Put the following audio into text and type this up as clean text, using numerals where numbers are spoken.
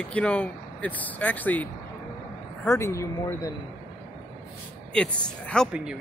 You know, it's actually hurting you more than it's helping you.